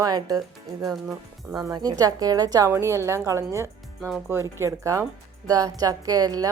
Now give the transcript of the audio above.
ആയിട്ട് ഇതൊന്ന് നന്നാക്കി. ഇനി ചക്കയുടെ ചവണിയെല്ലാം കളഞ്ഞ് നമുക്ക് ഒരുക്കിയെടുക്കാം. ഇതാ ചക്കയെല്ലാം.